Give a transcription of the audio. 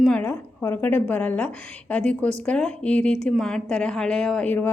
ಹೊರಗಡೆ ಬರಲ್ಲ. ಅದಕ್ಕೋಸ್ಕರ ಈ ರೀತಿ ಮಾಡ್ತಾರೆ ಹಳೆಯ ಇರುವ.